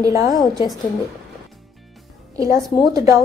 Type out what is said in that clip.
పిండిలాగా వచ్చేస్తుంది. ఇలా స్మూత్ డౌ.